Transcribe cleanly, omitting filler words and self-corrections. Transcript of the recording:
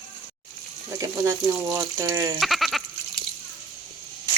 Lagyan po natin ng water.